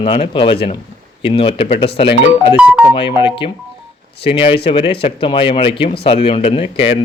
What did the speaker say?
പ്രവചനം. ഇന്ന് ഒറ്റപ്പെട്ട സ്ഥലങ്ങളിൽ അതിശക്തമായ മഴയ്ക്കും ശനിയാഴ്ച വരെ ശക്തമായ മഴയ്ക്കും സാധ്യതയുണ്ടെന്ന്.